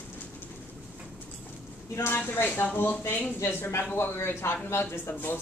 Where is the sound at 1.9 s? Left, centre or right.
Left.